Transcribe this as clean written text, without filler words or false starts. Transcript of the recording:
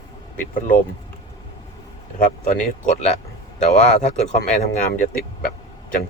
ปิดพัดลม นะครับ ตอนนี้กดแล้ว แต่ว่าถ้าเกิดคอมแอร์ทำงานมันจะติดแบบจ